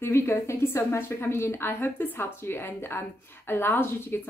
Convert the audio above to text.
There we go. Thank you so much for coming in. I hope this helps you and allows you to get some